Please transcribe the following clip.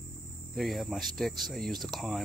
There you have my sticks I use to climb.